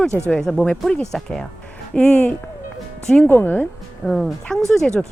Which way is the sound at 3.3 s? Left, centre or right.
Left.